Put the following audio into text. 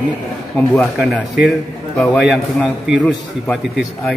Ini membuahkan hasil bahwa yang kena virus hepatitis A.